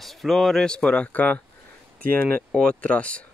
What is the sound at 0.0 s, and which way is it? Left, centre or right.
Speech, centre.